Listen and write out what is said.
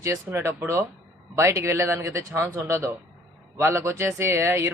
చేసుకునేటప్పుడు బయటికి వెళ్ళేదానికైతే ఛాన్స్ ఉండదు. వాళ్ళకు వచ్చేసి.